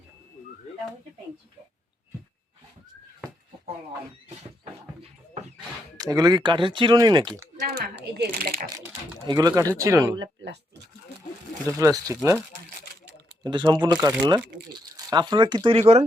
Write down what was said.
এটা হচ্ছে পেন্সিল। কলম। এগুলো কি কাঠের চিরুনি নাকি? না না, এই যে এগুলো কাঠের। এগুলো কাঠের চিরুনি? এগুলো প্লাস্টিক। এটা প্লাস্টিক না? এটা সম্পূর্ণ কাঠের না? আপনারা কি তৈরি করেন?